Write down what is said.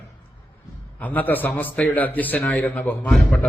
അന്നത്തെ സമസ്തയുടെ അധ്യക്ഷനായിരുന്ന ബഹുമാനപ്പെട്ട